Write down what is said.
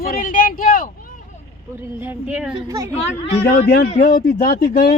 पुरीला ध्यान ठेव. तिच्यावर ध्यान ठेव, ती जाती गए.